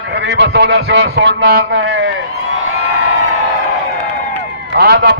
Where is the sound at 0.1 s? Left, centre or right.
Right.